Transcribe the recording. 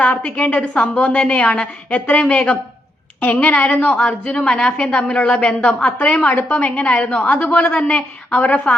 പ്രാർത്ഥിക്കേണ്ട ഒരു സംഭവം തന്നെയാണ്. എത്രയും വേഗം എങ്ങനായിരുന്നോ അർജുനും മനാഫയും തമ്മിലുള്ള ബന്ധം, അത്രയും അടുപ്പം എങ്ങനായിരുന്നോ അതുപോലെ തന്നെ അവരുടെ